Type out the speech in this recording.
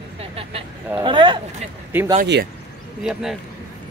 Team कहाँ की है? ये अपने।